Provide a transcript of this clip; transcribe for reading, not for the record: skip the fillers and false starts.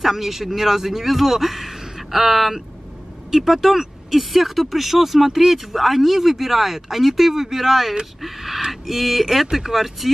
А мне еще ни разу не везло. И потом из всех, кто пришел смотреть, они выбирают, а не ты выбираешь. И эта квартира.